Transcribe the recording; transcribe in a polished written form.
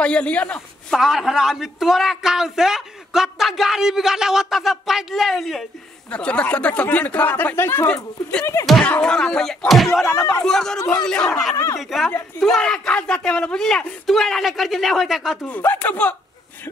एलियै ना। सार हरामी तोरा काम से कत्ता गाड़ी बिगड़ले ओत्ता से पैदले एलियै। देखो देखो देखो दिन खराब है। नहीं छोड़बो। खराब है। छोड़ दो भोगले। तोरा काम जाते वाला बुझलियै, तू एना नहीं कर नहीं होइते कथू। चुप।